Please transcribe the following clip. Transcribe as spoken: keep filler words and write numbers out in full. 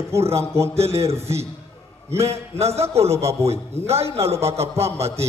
Pour raconter leur vie. Mais naza koloba boye, ngai nalobaka pamba te.